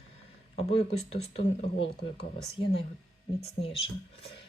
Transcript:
Або якусь товсту голку, яка у вас є, найміцніша.